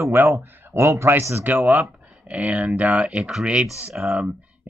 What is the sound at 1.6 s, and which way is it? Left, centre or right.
Speech, right.